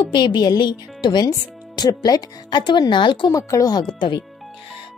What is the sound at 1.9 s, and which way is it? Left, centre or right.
Speech, left.